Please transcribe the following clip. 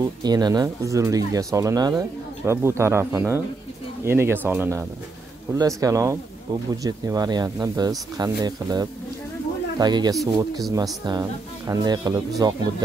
Enini uzunligiga solinadi va bu tarafini eniga solinadi. Xullas kalom, bu byudjetli variantni biz qanday qilib tagiga suv o'tkazmasdan, qanday qilib uzoq muddat.